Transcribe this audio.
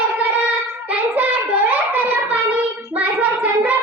त्यांच्या डोळ्यातलं पाणी माझ्या चंद्र.